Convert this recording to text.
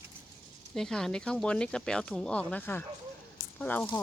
นี่ค่ะในข้างบนนี่ก็ไปเอาถุงออกนะคะ เพราะเราห่อ